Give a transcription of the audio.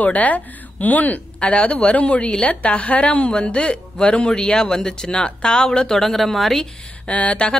முன், அதாவது வருமொழியில தகரம் வந்து வருமொழியா வந்துச்சுன்னா, தாவுல தொடங்குற மாதிரி தகரம்.